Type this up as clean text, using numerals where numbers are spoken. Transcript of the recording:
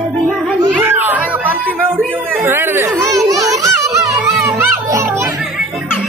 रहने दे।